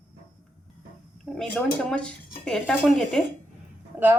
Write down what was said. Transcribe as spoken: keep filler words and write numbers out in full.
मी दोन चम्मच तेल टाकून घेते. गाव.